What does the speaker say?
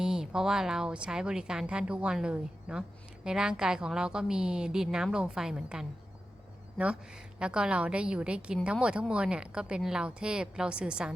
เพราะว่าเราใช้บริการท่านทุกวันเลยเนาะในร่างกายของเราก็มีดินน้ำลมไฟเหมือนกัน เนาะแล้วก็เราได้อยู่ได้กินทั้งหมดทั้งมวลเนี่ยก็เป็นเราเทพเราสื่อสาร